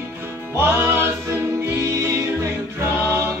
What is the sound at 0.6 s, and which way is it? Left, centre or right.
Music, right.